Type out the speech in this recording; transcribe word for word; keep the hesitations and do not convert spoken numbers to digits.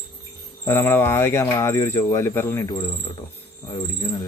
അപ്പോൾ നമ്മുടെ വാവയ്ക്ക് നമ്മൾ ആദ്യം ഒരു ചൊവ്വാലിപ്പരലിന് ഇട്ട് കൊടുക്കുന്നുണ്ട് കേട്ടോ. അത് പിടിക്കുന്നുണ്ട്.